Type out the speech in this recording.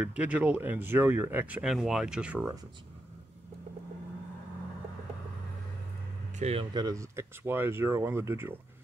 Digital and 0 your X and Y just for reference. Okay, I've got a XY0 on the digital.